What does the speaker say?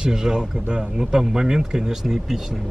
Очень жалко, да. Ну там момент, конечно, эпичный.